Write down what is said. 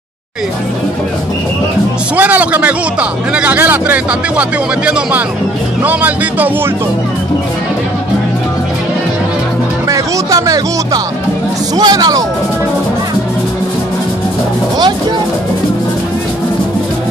Suena lo que me gusta en el Gaguela 30, antiguo, antiguo, metiendo mano. No maldito bulto. Me gusta, me gusta. Suénalo. Oye.